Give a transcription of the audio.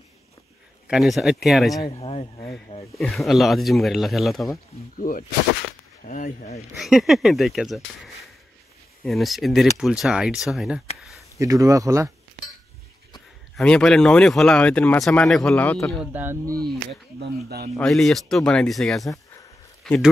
कहाँनिर छ? त्यहाँ रहेछ। ल अझै जुम गरेर ल ल त देखिया छ। हेर्नुहोस्, यति धेरै पुल छ, हाइट छ होइन। यो डुडुवा खोला, हामी यहाँ पहिला नुहाउने खोला हो, त्यहाँदेखि माछा मार्ने खोला हो, तर अहिले यस्तो बनाइदिइसकेको छ। यो।